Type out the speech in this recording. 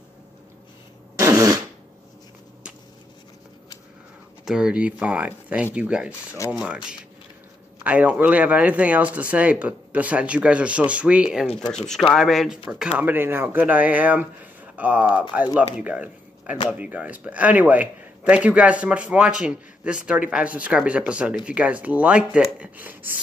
35. Thank you guys so much. I don't really have anything else to say, but besides you guys are so sweet, and for subscribing, for commenting how good I am. I love you guys. I love you guys. But anyway, thank you guys so much for watching this 35 subscribers episode. If you guys liked it,